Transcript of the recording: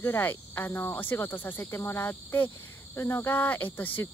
ぐらいお仕事させてもらって、うのが、出